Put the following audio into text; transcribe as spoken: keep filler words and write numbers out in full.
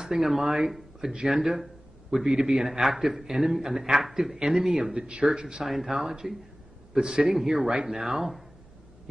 Thing on my agenda would be to be an active enemy, an active enemy of the Church of Scientology. But sitting here right now,